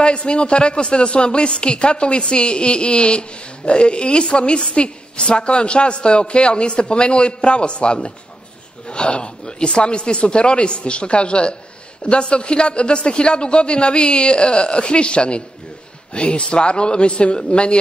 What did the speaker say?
20 minuta rekao ste da su vam bliski katolici i islamisti. Svaka vam čast, to je okej, ali niste pomenuli pravoslavne. Islamisti su teroristi, što kaže, da ste 1000 godina vi hrišćani. Vi stvarno, mislim, meni je